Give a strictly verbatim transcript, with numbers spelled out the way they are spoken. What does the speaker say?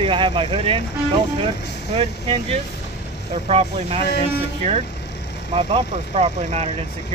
I have my hood in, both hood, hood hinges, they're properly mounted and secured. My bumper is properly mounted and secured.